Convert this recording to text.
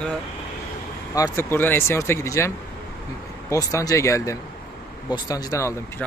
Artık buradan Esenyurt'a gideceğim. Bostancı'ya geldim. Bostancı'dan aldım.